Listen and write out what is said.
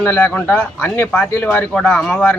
లేకుండా అన్ని పార్టీల వారు కూడా అమ్మవారిని.